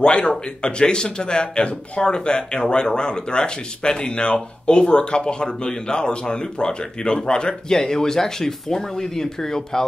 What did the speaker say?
Right adjacent to that, as a part of that, and right around it. They're actually spending now over a couple hundred million dollars on a new project. You know the project? Yeah, it was actually formerly the Imperial Palace.